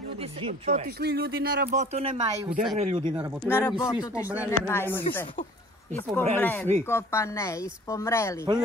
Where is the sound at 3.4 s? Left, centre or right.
Centre.